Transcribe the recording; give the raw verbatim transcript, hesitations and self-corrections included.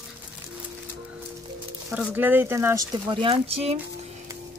Разгледайте нашите варианти.